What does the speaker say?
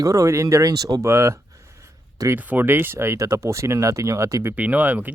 Siguro within the range of 3 to 4 days ay tatapusin na natin yung ating pipino. Ay,